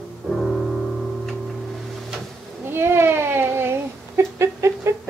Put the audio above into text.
Yay!